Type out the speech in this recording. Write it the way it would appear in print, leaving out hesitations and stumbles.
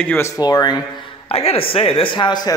Contiguous flooring. I gotta say, this house has